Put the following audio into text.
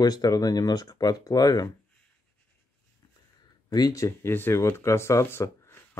Другой стороны немножко подплавим. Видите, если вот касаться,